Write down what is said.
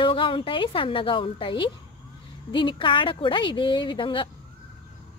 పొడవుగా ఉంటాయి, సన్నగా ఉంటాయి. దీని కాడ కూడా ఇదే విధంగా.